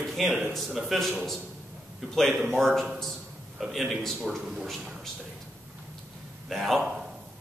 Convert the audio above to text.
Candidates and officials who play at the margins of ending the scourge of abortion in our state. Now,